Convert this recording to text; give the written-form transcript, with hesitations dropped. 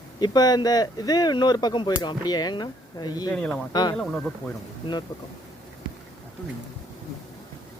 இப்போ இந்த இது இன்னொரு பக்கம் போயிடும் அப்படியே ஏங்கண்ணா? தேனியெல்லாம் இன்னொரு பக்கம் போயிடும். இன்னொரு பக்கம்.